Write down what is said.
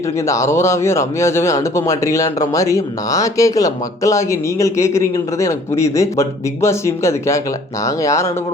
இருக்கு. இந்த அரோராவையும் ரம்யாஜாவையும் அனுப்ப மாட்டீங்களான்ற மாதிரி நான் கேட்கல, மக்களாகி நீங்கள் கேட்குறீங்கன்றது எனக்கு புரியுது. பட் பிக் பாஸ் டீமுக்கு அது கேட்கல. நாங்கள் யாரும் அனுப்ப.